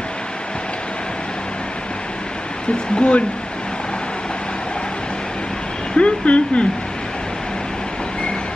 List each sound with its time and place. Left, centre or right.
3.0 s speech: left
5.9 s speech: left